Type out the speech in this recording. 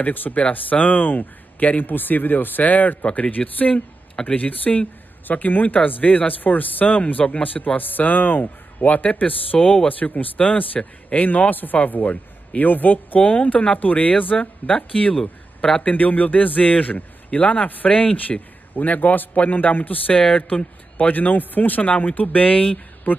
A ver com superação, que era impossível e deu certo? Acredito sim, acredito sim. Só que muitas vezes nós forçamos alguma situação ou até pessoa, circunstância em nosso favor. E eu vou contra a natureza daquilo para atender o meu desejo. E lá na frente o negócio pode não dar muito certo, pode não funcionar muito bem, porque